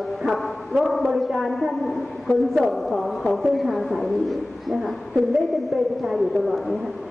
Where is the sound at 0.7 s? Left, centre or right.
Centre.